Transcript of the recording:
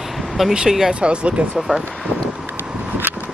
Let me show you guys how it's looking so far.